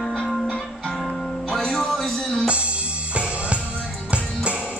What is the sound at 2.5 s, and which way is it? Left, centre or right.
Music, right.